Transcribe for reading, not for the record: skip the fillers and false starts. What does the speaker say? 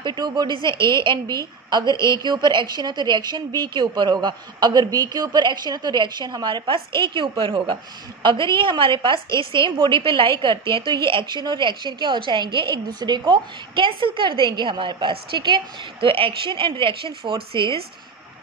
पे two bodies हैं A and B. अगर ए के ऊपर एक्शन है तो रिएक्शन बी के ऊपर होगा, अगर बी के ऊपर एक्शन है तो रिएक्शन हमारे पास ए के ऊपर होगा। अगर ये हमारे पास ए सेम बॉडी पे लाई करती हैं तो ये एक्शन और रिएक्शन क्या हो जाएंगे, एक दूसरे को कैंसिल कर देंगे हमारे पास, ठीक है। तो action and reaction forces.